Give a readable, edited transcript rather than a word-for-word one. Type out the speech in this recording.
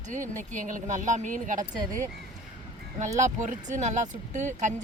இன்னைக்கு எங்களுக்கு நல்லா மீன் கிடச்சது. நல்லா பொரிச்சு நல்லா சுட்டு கஞ்சி.